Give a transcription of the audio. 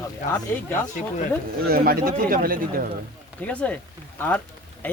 আর এই গাছ সহ তুলে মাটিতে পুঁতে ফেলে দিতে হবে। ঠিক আছে। আর।